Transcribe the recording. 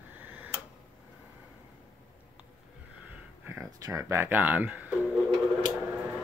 All right, let's turn it back on.